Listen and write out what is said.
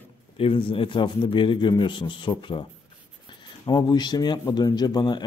Evinizin etrafında bir yere gömüyorsunuz toprağa. Ama bu işlemi yapmadan önce bana